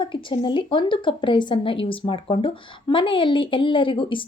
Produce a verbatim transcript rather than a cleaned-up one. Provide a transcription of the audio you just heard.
ಕಿಚನ್ನಲ್ಲಿ ಒಂದು cup ರೈಸನ್ನು use ಮಾಡಿಕೊಂಡು ಮನೆಯಲ್ಲಿ ಎಲ್ಲರಿಗೂ ಇಷ್ಟ.